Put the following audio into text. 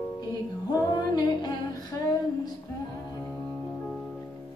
Ik hoor nu ergens bij.